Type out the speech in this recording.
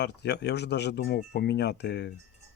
Я вже навіть думав поміняти.